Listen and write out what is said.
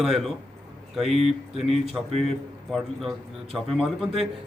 राहिलो. काही त्यांनी छापे मारले, पण ते.